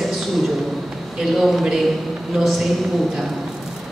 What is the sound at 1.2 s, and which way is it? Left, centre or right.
A woman's voice, centre.